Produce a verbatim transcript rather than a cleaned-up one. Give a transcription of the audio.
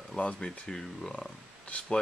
Allows me to um, display.